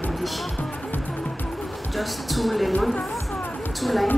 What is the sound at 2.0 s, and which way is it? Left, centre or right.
Speech, centre.